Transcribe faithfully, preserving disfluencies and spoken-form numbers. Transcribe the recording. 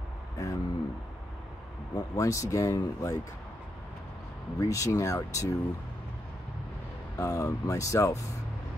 am once again like reaching out to uh, myself.